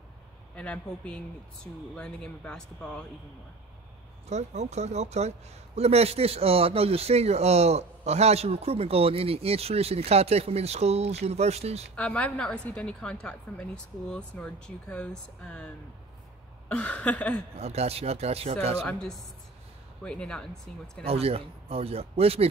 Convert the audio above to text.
And I'm hoping to learn the game of basketball even more. Okay. Well, let me ask this. I know you're a senior. How's your recruitment going? Any interest, any contact from any schools, universities? I have not received any contact from any schools nor JUCOs. I got you. So I'm just waiting it out and seeing what's going to happen. Oh, yeah. Well, it's been